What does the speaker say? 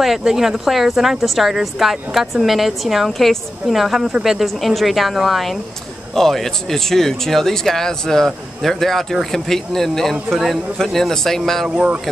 The players that aren't the starters got some minutes, you know, in case, you know, heaven forbid there's an injury down the line. Oh, it's huge. You know, these guys, they're out there competing and putting in the same amount of work.